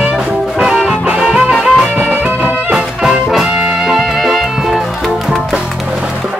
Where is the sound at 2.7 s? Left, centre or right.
Centre.